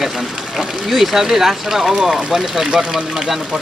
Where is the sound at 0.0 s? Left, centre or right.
Centre.